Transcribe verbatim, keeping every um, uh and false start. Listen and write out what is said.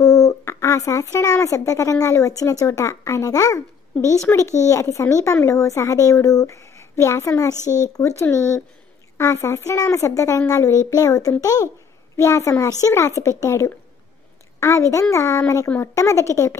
ఆ సహస్రనామ శబ్ద తరంగాలు వచ్చిన చోట, అనగా భీష్ముడికి అతి సమీపంలో సహదేవుడు, వ్యాసమహర్షి కూర్చుని ఆ సహస్రనామ శబ్ద తరంగాలు రీప్లే అవుతుంటే వ్యాసమహర్షి వ్రాసిపెట్టాడు. ఆ విధంగా మనకు మొట్టమొదటి టేప్.